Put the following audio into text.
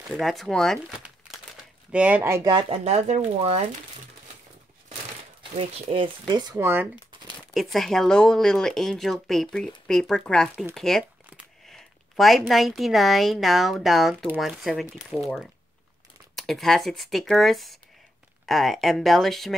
So that's one. Then I got another one, which is this one. It's a Hello Little Angel papercrafting kit. $5.99, now down to $1.74. It has its stickers, embellishments.